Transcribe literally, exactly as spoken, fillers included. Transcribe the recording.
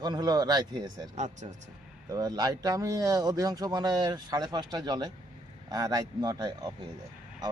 এখন হলো রাত হয়েছে আর কি। আচ্ছা আচ্ছা। তবে লাইটটা আমি আহ, অধিকাংশ মানে সাড়ে পাঁচটায় জ্বলে, আর রাত নটায় অফ হয়ে যায়।